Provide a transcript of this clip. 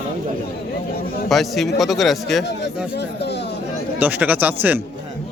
ভাই সিম কত করে আজকে? 10 টাকা চাচ্ছেন?